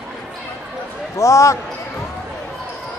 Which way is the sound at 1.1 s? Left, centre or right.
Left.